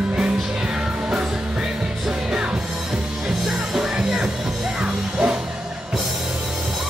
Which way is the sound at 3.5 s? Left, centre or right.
Centre.